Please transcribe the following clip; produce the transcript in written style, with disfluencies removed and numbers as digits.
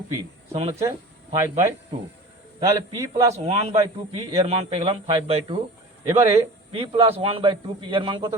P সমান হচ্ছে 5/2। তাহলে P plus 1/2 P এর মান পেয়ে গেলাম 5/2। এবারে P plus 1/2 P এর মান কত?